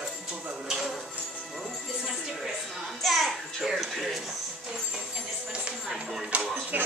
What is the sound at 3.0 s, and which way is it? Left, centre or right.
A child's voice, centre.